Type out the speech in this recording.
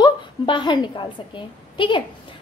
बाहर निकाल सकें, ठीक है।